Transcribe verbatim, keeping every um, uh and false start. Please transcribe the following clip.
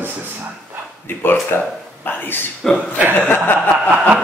sessanta. Li porta malissimo.